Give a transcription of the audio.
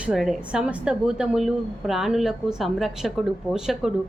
సమస్త భూతములు ప్రాణులకు సంరక్షకుడు, పోషకుడు.